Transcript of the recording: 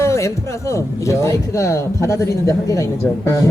앰프라서 이게 마이크가 받아들이는데 한계가 있는 점.